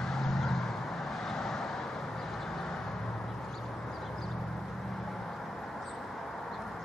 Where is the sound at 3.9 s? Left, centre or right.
Centre.